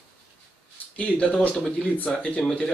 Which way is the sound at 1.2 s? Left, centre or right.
Left.